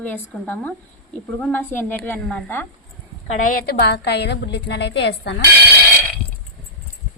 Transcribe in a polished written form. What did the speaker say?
వేసుకుంటాము. ఇప్పుడు కూడా మా చేనులేటివి అనమాట. కడాయి అయితే బాగా కాయేదో బుడ్లు విత్తనాలు అయితే వేస్తాను.